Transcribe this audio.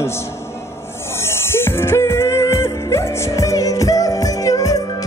It's me, Kathy.